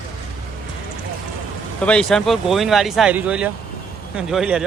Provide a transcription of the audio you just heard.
તો ભાઈ, ઈશનપુર ગોવિંદવાડી સાહેબ જોઈ લો, જોઈ લેજો.